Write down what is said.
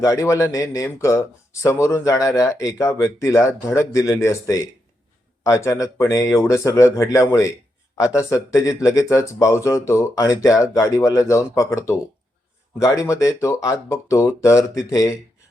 गाडीवाल्याने नेमकं समोरून जाणाऱ्या एका व्यक्तीला धडक दिलेली असते. अचानकपणे एवढं सगळं घडल्यामुळे आता सत्यजित लगेचच बावचळतो आणि त्या गाडीवाला जाऊन पकडतो. गाडीमध्ये तो आत बघतो तर तिथे.